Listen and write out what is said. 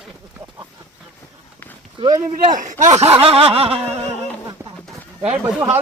રોય ને બેટા. એ બધું.